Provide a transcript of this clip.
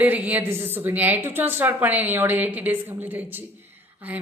இருக்கீங்க? This is Sukanya. YouTube channel start பண்ணி என்னோட 80 டேஸ் கம்ப்ளீட் ஆயிடுச்சு. I am.